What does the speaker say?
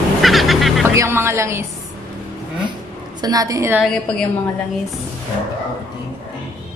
Pag yung mga langis. Hmm? Saan natin ilalagay pag yung mga langis?